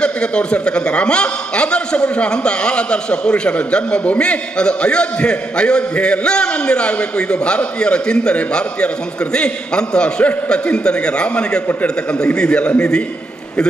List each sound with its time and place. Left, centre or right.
0.0 s a man's voice: centre